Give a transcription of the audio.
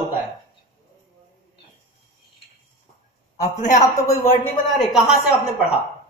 होता है। अपने आप तो कोई वर्ड नहीं बना रहे, कहां से आपने पढ़ा?